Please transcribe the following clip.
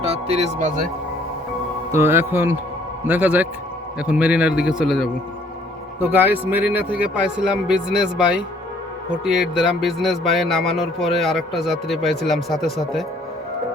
30 বাজে। তো এখন দেখা যাক, এখন মেরিনার দিকে চলে যাব। তো গাইস, মেরিনা থেকে পাইছিলাম business by 48 dirham. Business by নামানোর পরে আরেকটা যাত্রী পাইছিলাম সাথে সাথে।